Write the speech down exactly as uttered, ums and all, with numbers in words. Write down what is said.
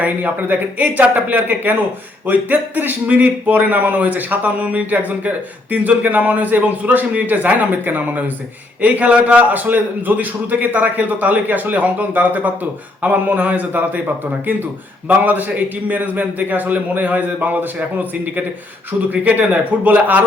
কাহিনী। আপনারা দেখেন, এই চারটা প্লেয়ারকে কেন ওই তেত্রিশ মিনিট পরে নামানো হয়েছে, সাতান্ন মিনিটে একজনকে, তিনজনকে নামানো হয়েছে এবং চুরাশি মিনিটে জাহিন আহমেদকে নামানো হয়েছে। এই খেলাটা আসলে যদি শুরু থেকেই তারা খেলতো, তাহলে কি আসলে হংকং দাঁড়াতে পারতো? আমার মনে হয় যে দাঁড়াতেই পারতো না। কিন্তু বাংলাদেশের এই টিম ম্যানেজমেন্ট দেখে আসলে মনে হয় যে বাংলাদেশে এখনো সিন্ডিকেটে শুধু ক্রিকেটে নয়, ফুটবলে আরো।